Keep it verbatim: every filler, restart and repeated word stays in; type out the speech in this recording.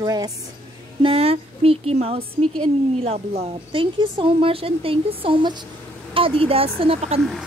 Dress na Mickey Mouse, Mickey and Minnie Love Love. Thank you so much and thank you so much, Adidas, sa napaka